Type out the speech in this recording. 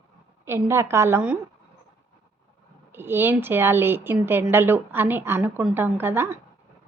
ఎండాకాలం ఏం చేయాలి ఇంత ఎండలు అని అనుకుంటాం కదా.